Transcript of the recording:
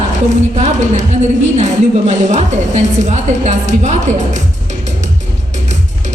Комунікабельна, енергійна, любить малювати, танцювати та співати.